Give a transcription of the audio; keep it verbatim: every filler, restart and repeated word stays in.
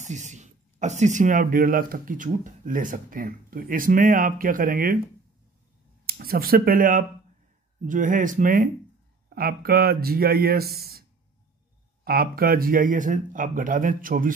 सी अस्सी सी में आप डेढ़ लाख तक की छूट ले सकते हैं। तो इसमें आप क्या करेंगे, सबसे पहले आप जो है इसमें आपका जी I S आपका जी I S है आप घटा दें चौबीस।